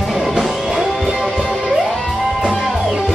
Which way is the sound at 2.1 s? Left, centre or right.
Centre.